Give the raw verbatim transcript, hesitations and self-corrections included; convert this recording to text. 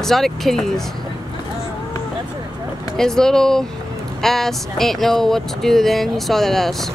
Exotic kitties. His little ass ain't know what to do then he saw that ass.